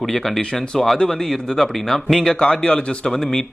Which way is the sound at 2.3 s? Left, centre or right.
Left.